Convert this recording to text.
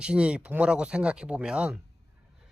당신이 부모라고 생각해 보면.